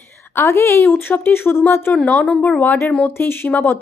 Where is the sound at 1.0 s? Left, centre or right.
Left.